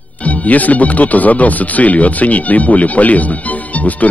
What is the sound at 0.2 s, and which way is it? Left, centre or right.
Speech, left.